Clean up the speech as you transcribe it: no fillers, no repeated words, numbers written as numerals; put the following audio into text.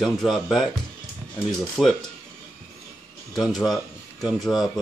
Gumdrop back, and these are flipped. Gumdrop.